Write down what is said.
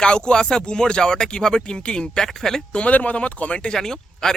Kauko আসা, বুমোর যাওয়াটা কিভাবে টিমকে ইম্প্যাক্ট ফেলে, তোমাদের মতামত কমেন্টে জানিও। আর